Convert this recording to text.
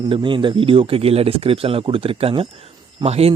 ரெண்டுமே இந்த வீடியோக்கு கீழே டிஸ்கிரிப்ஷனில் கொடுத்துருக்காங்க. மகேந்திரா.